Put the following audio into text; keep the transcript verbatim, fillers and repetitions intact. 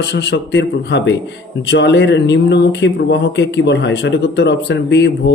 শক্তির প্রভাবে জলের নিম্নমুখী প্রবাহকে কি বলা হয়? সঠিক উত্তর অপশন বি।